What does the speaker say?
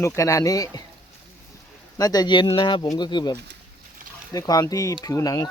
นุกขนาดนี้ น่าจะเย็นนะครับผมก็คือแบบ ด้วยความที่ผิวหนัง